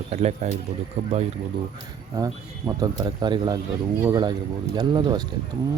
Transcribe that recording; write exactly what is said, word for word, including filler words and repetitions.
ಕಡಲೆಕಾಯಿ ಆಗಿರ್ಬೋದು, ಕಬ್ಬಾಗಿರ್ಬೋದು, ಮತ್ತೊಂದು ತರಕಾರಿಗಳಾಗಿರ್ಬೋದು, ಹೂವುಗಳಾಗಿರ್ಬೋದು, ಎಲ್ಲದೂ ಅಷ್ಟೇ ತುಂಬ.